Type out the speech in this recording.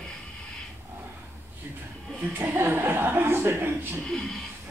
You can.